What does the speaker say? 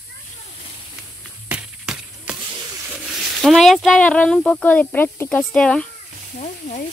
Mamá ya está agarrando un poco de práctica usted, ¿va? Ahí.